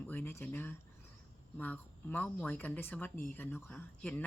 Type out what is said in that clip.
เอ้ยนะจ๊ะเด้อ มาเม้าท์มอยกันได้สวัสดีกันเนาะค่ะเห็น